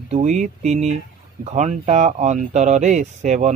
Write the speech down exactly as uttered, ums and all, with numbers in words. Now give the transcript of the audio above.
ଦୁଇ ତିନି ଘଣ୍ଟା ଅନ୍ତରରେ ସେବନ।